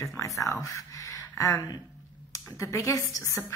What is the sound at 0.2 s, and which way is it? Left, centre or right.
Speech, left.